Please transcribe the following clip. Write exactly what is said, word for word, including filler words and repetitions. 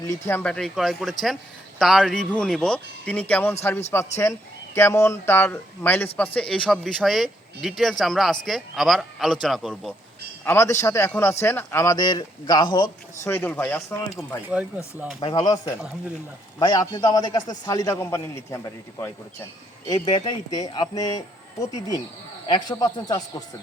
Lithium battery ক্রয় করেছেন, তার রিভিউ নিব। তিনি কেমন সার্ভিস পাচ্ছেন, কেমন তার মাইলেজ পাচ্ছে, এইসব বিষয়ে ডিটেলস আমরা আজকে আবার আলোচনা করব। আমাদের সাথে এখন আছেন আমাদের গ্রাহক শহীদুল ভাই। আসসালামু আলাইকুম ভাই। ওয়ালাইকুম আসসালাম। ভাই, ভালো আছেন? আলহামদুলিল্লাহ। ভাই, আপনি তো আমাদের কাছ থেকে সালিদা কোম্পানির লিথিয়াম ব্যাটারিটি ক্রয় করেছেন। এই ব্যাটারিতে আপনি প্রতিদিন একশো পার্সেন্ট চার্জ করছেন।